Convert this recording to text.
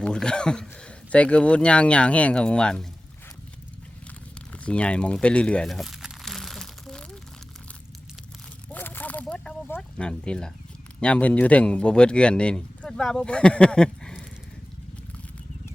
บูดครับ ใส่เกลือบูดย่างย่างแห้งครับเมื่อวานนี้ สิใหญ่มองไปเรื่อยๆแล้วครับ โอ้ยเอาบ่เบิดเอาบ่เบิด นั่นที่ละยามเพิ่นอยู่ถึงบ่เบิดเกือนเด้นี่ คิดว่าบ่เบิด.